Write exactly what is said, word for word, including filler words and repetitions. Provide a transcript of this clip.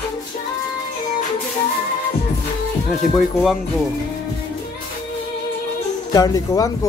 Ayan, si Boy Cojuangco. Charlie Cojuangco.